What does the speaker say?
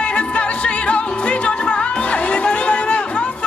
Has got a shade on sweet Georgia Brown. Anybody now?